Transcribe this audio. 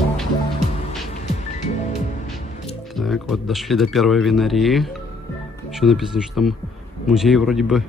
Так, вот дошли до первой винарии. Еще написано, что там музей вроде бы.